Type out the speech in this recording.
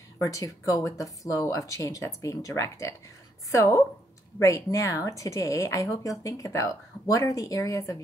or to go with the flow of change that's being directed. So right now, today, I hope you'll think about what are the areas of